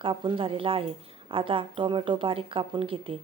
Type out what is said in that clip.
कापून झालेला आहे. आता टोमॅटो बारीक कापून घेते.